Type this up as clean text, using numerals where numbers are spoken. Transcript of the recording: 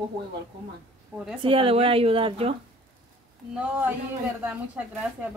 Juego al comal. Por eso Sí, ya le voy a ayudar yo. No, ahí, verdad, muchas gracias.